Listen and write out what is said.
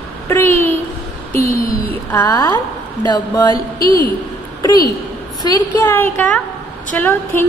Tree, TREE, tree. फिर क्या आएगा? चलो थिंक।